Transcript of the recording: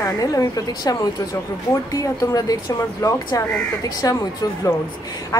Channel. আমি প্রতীক্ষা মৈত্র চক্রবর্তী, আর তোমরা দেখছো আমার blog channel Pratiksha Maitra blogs.